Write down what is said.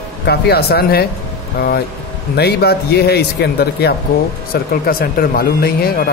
काफ़ी आसान है। नई बात यह है इसके अंदर कि आपको सर्कल का सेंटर मालूम नहीं है और।